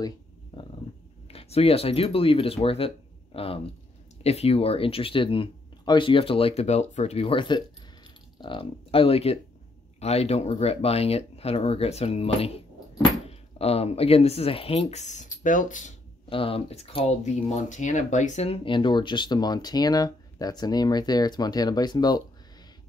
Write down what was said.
So yes, I do believe it is worth it. If you are interested in, obviously you have to like the belt for it to be worth it. I like it. I don't regret buying it. I don't regret spending the money. Again, this is a Hanks belt. It's called the Montana Bison, and or just the Montana. That's the name right there. It's Montana Bison belt.